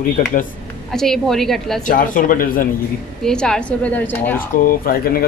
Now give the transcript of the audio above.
भोरी कटलस। अच्छा, ये भोरी कटलस 400 रुपये दर्जन है ये भी। ये 400 रुपये दर्जन है। इसको फ्राई करने का।